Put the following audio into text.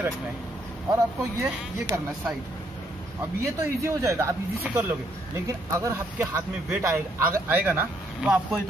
रखना है और आपको ये करना है साइड। अब ये तो इजी हो जाएगा, आप इजी से कर लोगे, लेकिन अगर आपके हाथ में वेट आएगा ना तो आपको।